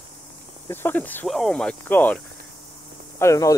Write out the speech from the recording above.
It's fucking sweat. Oh my god. I don't know.